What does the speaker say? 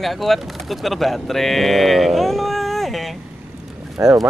Nggak kuat tuker baterai. Ngono ae. Ayo.